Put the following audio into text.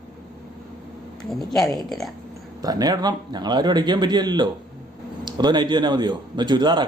എനിക്കറിയത്തില്ല. തന്നെ ഇടണം, ഞങ്ങളാരും അടിക്കാൻ പറ്റിയല്ലോ. അതോ നൈറ്റി തന്നെ മതിയോ? എന്നാൽ ചുരിദാറാ.